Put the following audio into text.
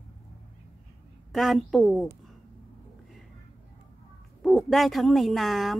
การปลูกได้ทั้งในน้ำ